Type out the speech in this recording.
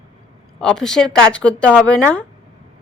অফিসের কাজ করতে হবে না।